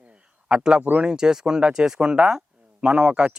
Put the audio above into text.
అట్లా ప్రూనింగ్ చేసుకుంటా చేసుకుంటా మనం ఒక